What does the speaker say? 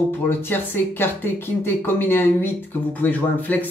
Pour le tiercé, quarté, quinté, combiné 1-8 que vous pouvez jouer en flex.